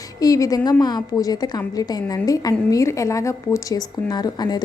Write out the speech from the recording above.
ఈ విధంగా మా పూజ అయితే కంప్లీట్ అయిందండి. అండ్ మీరు ఎలాగ పూజ చేసుకున్నారు అనేది.